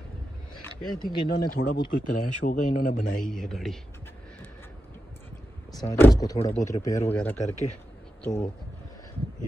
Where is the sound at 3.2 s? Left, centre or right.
Centre.